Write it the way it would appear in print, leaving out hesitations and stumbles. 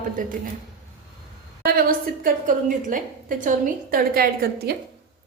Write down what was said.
पद्धतीने व्यवस्थित कट करून घेतलंय. त्याच्यावर मी तडका ॲड करते.